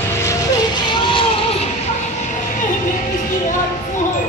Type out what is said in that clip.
娘，娘是按怎？